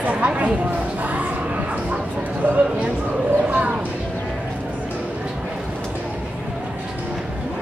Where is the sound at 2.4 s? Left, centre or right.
Right.